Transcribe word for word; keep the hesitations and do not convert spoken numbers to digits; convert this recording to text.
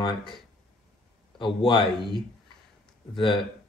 Like a way that.